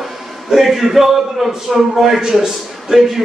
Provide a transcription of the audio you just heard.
Thank you, God, that I'm so righteous. Thank you,